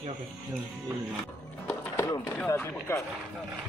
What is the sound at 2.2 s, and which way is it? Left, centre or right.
Speech, left.